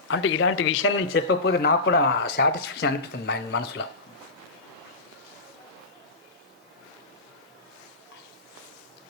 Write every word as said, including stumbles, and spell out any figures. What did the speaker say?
అంటే ఇలాంటి విషయాలు నేను చెప్పకపోతే నాకు కూడా సాటిస్ఫాక్షన్ అనిపిస్తుంది మైండ్ మనసులో.